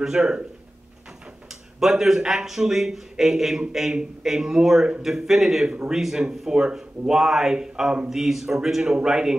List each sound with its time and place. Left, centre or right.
0.0 s speech: centre
1.5 s speech: centre
3.9 s speech: centre